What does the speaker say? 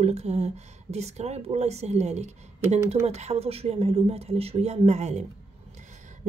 لك describe والله يسهل عليك. إذا أنتم تحفظوا شوية معلومات على شوية معالم.